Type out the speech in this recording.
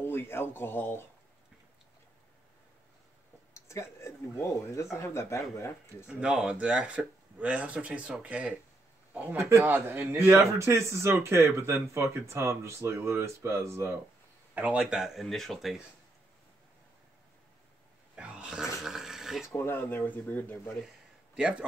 Holy alcohol. It's got, whoa, it doesn't have that bad of an aftertaste. No, the aftertaste's okay. Oh my god, the initial. The aftertaste is okay, but then fucking Tom just like literally spazzes out. I don't like that initial taste. What's going on there with your beard there, buddy? The after.